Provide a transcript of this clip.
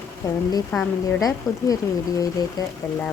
Heavenly ഫാമിലിയുടെ പുതിയൊരു വീഡിയോയിലേക്ക്.